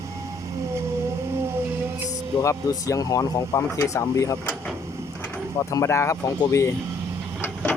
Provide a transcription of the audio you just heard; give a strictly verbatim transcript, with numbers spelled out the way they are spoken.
ดูครับดูเสียงหอนของปั๊ม เค สาม บี ครับ ก็ธรรมดาครับของโกเบ